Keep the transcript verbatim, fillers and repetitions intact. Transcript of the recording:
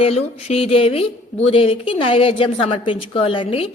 శ్రీదేవి భూదేవికి నైవేద్యం సమర్పించుకోవాలండి.